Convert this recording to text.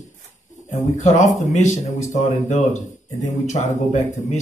And we cut off the mission and we start indulging. And then we try to go back to mission.